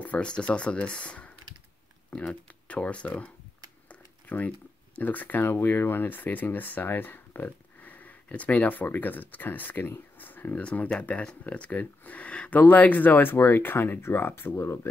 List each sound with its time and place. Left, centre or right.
0.0 s speech: left
3.9 s computer keyboard: left
4.9 s speech: left
10.6 s speech: left
14.6 s speech: left